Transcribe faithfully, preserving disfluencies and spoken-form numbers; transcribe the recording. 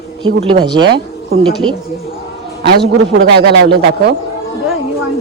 ही कुठली भाजी आहे कुंडीतली? अजून कुठे पुढे काय काय लावलं दाखव. ही.